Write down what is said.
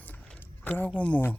그러고 뭐.